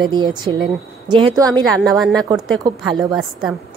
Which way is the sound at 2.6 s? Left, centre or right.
Centre.